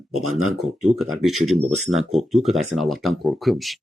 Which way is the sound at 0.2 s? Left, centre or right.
Right.